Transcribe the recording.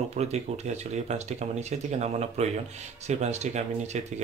উপরের দিকে উঠে যাচ্ছিলো, এই ব্রাঞ্চটিকে আমার নিচের দিকে নামানো প্রয়োজন, সেই ব্রাঞ্চটিকে আমি নিচের দিকে।